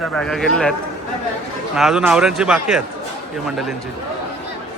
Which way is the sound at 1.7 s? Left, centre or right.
Centre.